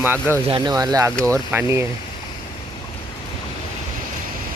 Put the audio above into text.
आगे जाने वाले, आगे और पानी है।